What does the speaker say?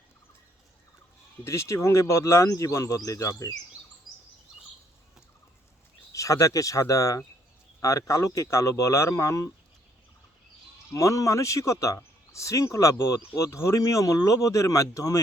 দৃষ্টিভঙ্গি বদলান, জীবন বদলে যাবে। সাদাকে সাদা আর কালোকে কালো বলার মন মানসিকতা, শৃঙ্খলাবোধ ও ধর্মীয় মূল্যবোধের মাধ্যমে।